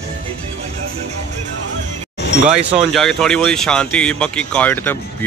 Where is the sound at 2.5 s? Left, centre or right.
Centre.